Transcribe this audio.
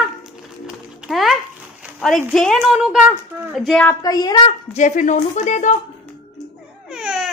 है और एक जे है नोनू का। जे आपका ये रहा, जे फिर नोनू को दे दो।